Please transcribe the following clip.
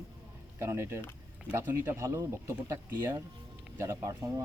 কারণ এটার গাঁথনিটা ভালো, বক্তব্যটা ক্লিয়ার, যারা পারফর্মার।